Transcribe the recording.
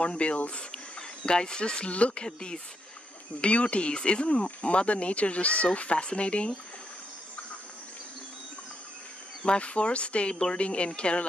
Hornbills. Guys, just look at these beauties. Isn't Mother Nature just so fascinating? My first day birding in Kerala.